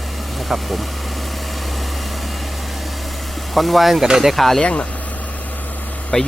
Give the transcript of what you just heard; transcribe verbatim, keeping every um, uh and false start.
นะครับผม คอนไวน์ก็ได้ได้ค่าแรงเนาะ ไป